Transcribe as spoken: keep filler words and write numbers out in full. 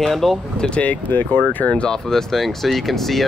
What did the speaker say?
Handle to take the quarter turns off of this thing so you can see.